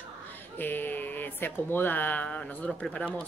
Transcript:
Se acomoda, nosotros preparamos.